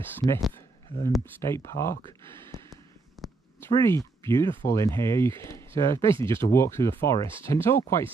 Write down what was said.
Smith State Park. It's really beautiful in here. It's basically just a walk through the forest, and it's all quite